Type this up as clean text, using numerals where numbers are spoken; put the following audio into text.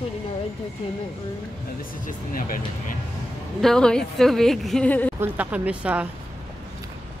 In our entertainment room. No, this is just in our bedroom, eh? No, it's too big. Punta kami sa